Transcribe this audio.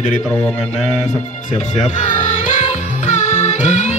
Jadi terowongannya siap-siap.